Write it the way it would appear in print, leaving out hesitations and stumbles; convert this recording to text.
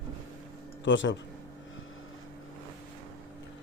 ತೋರ್ಸಾಬ್ರಿ.